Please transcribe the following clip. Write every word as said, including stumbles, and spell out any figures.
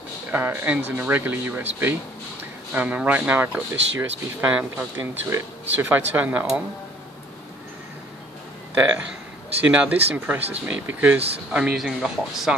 Uh, ends in a regular U S B, um, and right now I've got this U S B fan plugged into it. So if I turn that on, there. See, now this impresses me because I'm using the hot sun.